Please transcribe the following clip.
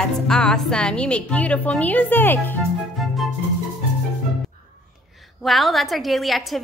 That's awesome. You make beautiful music. Well, that's our daily activity.